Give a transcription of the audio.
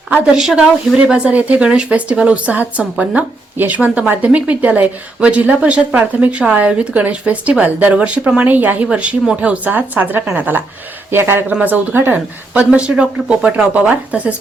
आदर्श गाव हिवरे बाजार येथे गणेश फेस्टिवल उत्साहात संपन्न. यशवंत माध्यमिक विद्यालय व जिल्हा परिषद प्राथमिक शाळा आयोजित गणेश फेस्टिवल दरवर्षीप्रमाणे याही वर्षी मोठ्या उत्साहात साजरा करण्यात आला. या कार्यक्रमाचं उद्घाटन पद्मश्री डॉक्टर पोपटराव पवार तसेच.